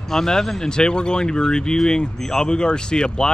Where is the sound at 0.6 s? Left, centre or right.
Left.